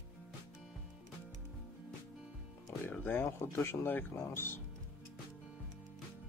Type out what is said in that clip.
Bu yerda ham xuddi shunday qilamiz.